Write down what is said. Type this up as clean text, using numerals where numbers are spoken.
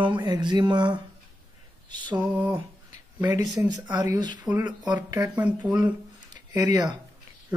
Eczema. So medicines are useful or treatment pool area.